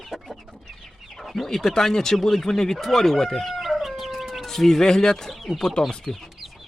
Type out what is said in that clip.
Ну і питання, чи будуть вони відтворювати свій вигляд у потомстві.